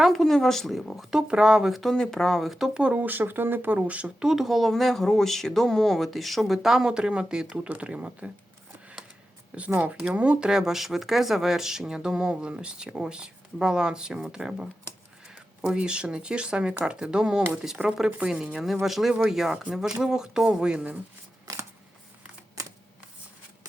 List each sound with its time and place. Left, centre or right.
0.0 s speech: centre
1.8 s speech: centre
2.8 s speech: right
4.3 s speech: centre
9.5 s speech: centre